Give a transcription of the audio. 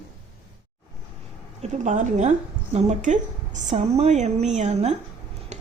இப்போ பாருங்கள், நமக்கு செம்ம எம்மியான.